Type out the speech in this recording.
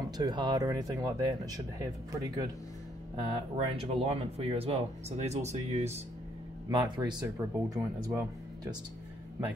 Too hard or anything like that, and it should have a pretty good range of alignment for you as well. So these also use Mark III Supra ball joint as well, just make